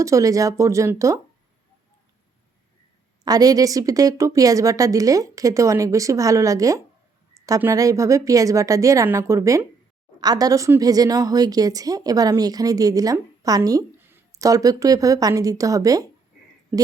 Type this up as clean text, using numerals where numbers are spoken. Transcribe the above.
চলে যাওয়া পর্যন্ত। আর এই রেসিপিতে একটু পেঁয়াজ বাটা দিলে খেতে অনেক বেশি ভালো লাগে। তো আপনারা এইভাবে পেঁয়াজ বাটা দিয়ে রান্না করবেন। আদা রসুন ভেজে নেওয়া হয়ে গিয়েছে। এবার আমি এখানে দিয়ে দিলাম পানি। তো অল্প একটু এভাবে পানি দিতে হবে। দিয়ে